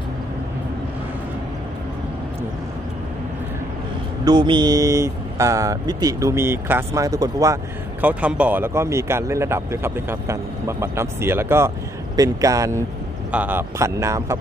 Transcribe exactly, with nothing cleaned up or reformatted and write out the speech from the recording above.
ดูมี มิติดูมีคลาสมากทุกคนเพราะว่าเขาทำบ่อแล้วก็มีการเล่นระดับด้วยครับด้วยครับการบำบัดน้ำเสียแล้วก็เป็นการ ผันน้ำครับ